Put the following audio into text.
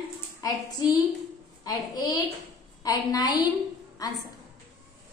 Add 3, add 8, add 9, answer.